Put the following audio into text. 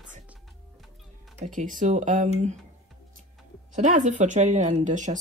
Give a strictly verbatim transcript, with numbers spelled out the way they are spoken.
Okay, so um so that's it for threading and industrial.